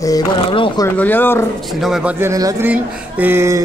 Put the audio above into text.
Bueno, hablamos con el goleador, si no me patean el atril.